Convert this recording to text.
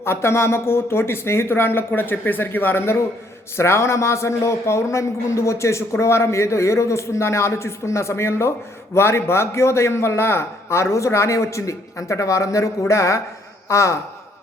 అత్తమామకు, తోటి స్నేహితురాండ్లకు కూడా చెప్పేసరికి వారందరూ శ్రావణ మాసంలో పౌర్ణమికి ముందు వచ్చే శుక్రవారం ఏ రోజు వస్తుందని ఆలోచిస్తున్న సమయంలో వారి భాగ్యోదయం వల్ల ఆ రోజు రానే వచ్చింది. అంతటా వారందరూ కూడా ఆ